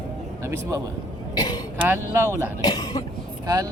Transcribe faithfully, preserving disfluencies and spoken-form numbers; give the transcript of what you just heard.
Nabi sebut apa? Kalaulah Nabi.